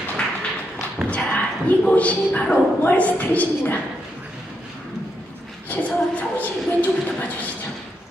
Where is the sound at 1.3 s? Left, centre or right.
Left.